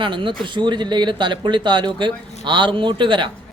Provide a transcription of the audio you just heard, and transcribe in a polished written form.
ഇന്ന് തൃശ്ശൂർ ജില്ലയിലെ തലപ്പള്ളി താലൂക്ക് ആറങ്ങോട്ടുകര.